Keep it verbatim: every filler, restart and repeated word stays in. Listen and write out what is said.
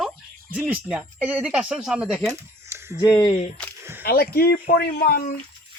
জিনিস না। এই যে এদিকে আসেন, সামনে দেখেন যে আল্লাহ কি পরিমাণ।